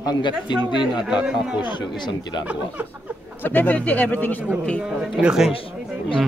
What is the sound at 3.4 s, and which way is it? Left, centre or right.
Speech, left.